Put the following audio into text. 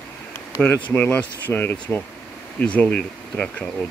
Pa recimo elastična je recimo izolir traka od